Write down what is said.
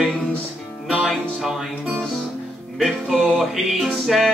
Nine times before he said.